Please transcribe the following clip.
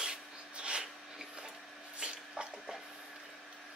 (no speech)